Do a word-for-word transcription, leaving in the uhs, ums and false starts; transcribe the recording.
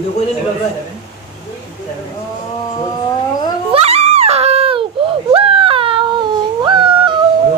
देखो, इन्हें निकल रहा है। Wow! Wow! Wow!